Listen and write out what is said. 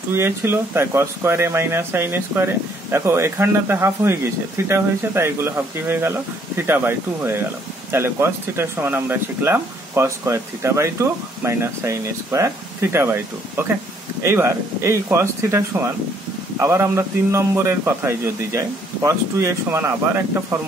Two এ ছিল, তাই cos square A minus sine square A। দেখো, এখানটাতে হাফ হয়ে গেছে, থিটা হয়েছে, তাই এগুলো হাফ কি হয়ে গেল? Theta by two হয়ে গেল। তাহলে কস থিটার সমান আমরা শিখলাম cos square theta by two minus sine square theta by two, okay? এইবার এই কস থিটার সমান আবার আমরা 3 নম্বরের কথায় যদি যাই, কস টু এর সমান আবার একটা ফর্মুলা।